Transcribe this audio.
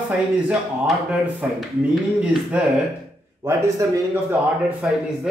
File is a ordered file. Meaning is that, what is the meaning of the ordered file is